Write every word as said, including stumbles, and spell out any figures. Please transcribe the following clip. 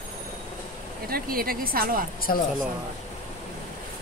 এটা কি, এটা কি সালোয়ার? সালোয়ার। সালোয়ার।